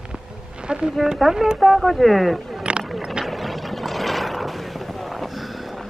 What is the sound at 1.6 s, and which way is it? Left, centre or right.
Speech, centre.